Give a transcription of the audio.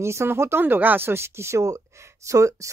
そのほとんどが組織